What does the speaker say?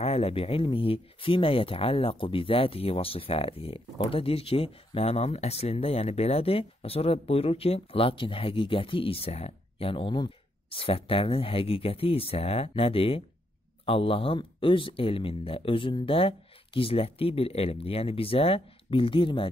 bi'ilmihi fīmə yetəallaqu bizatihi və sifatihi. Orada deyir ki, mənanın əslində yəni belədir və sonra buyurur ki, lakin həqiqəti isə, yəni onun sifətlərinin həqiqəti isə nədir? Allahın öz elmində, özündə gizlətdiyi bir elmdir. Yəni bizə bildirmədiyi.